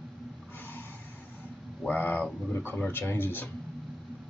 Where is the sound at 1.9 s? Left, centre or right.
Left.